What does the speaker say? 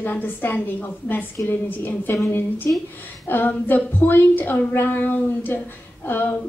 Understanding of masculinity and femininity. The point around